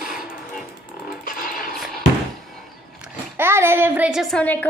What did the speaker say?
Ja neviem, prečo som.